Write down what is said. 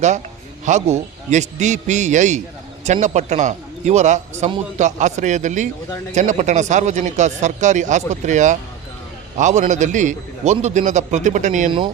ಹಾಗೂ SDPI Channapatna ಇವರ ಸಂಯುಕ್ತ ಆಶ್ರಯದಲ್ಲಿ ಚನ್ನಪಟ್ಟಣ ಸಾರ್ವಜನಿಕ ಸರ್ಕಾರಿ ಆಸ್ಪತ್ರೆಯ ಆವರಣದಲ್ಲಿ ಒಂದು ದಿನದ ಪ್ರತಿಭಟನೆಯನ್ನು.